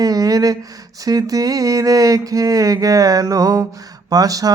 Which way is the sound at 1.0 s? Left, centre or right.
Right.